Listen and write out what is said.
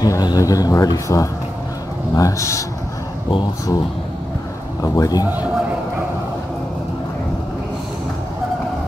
Yeah, they're getting ready for Mass or for a wedding.